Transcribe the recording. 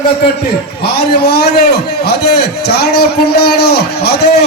കെട്ടി ആര് വാഴോ? അത് ചാണോക്കുണ്ടാണോ അതോ?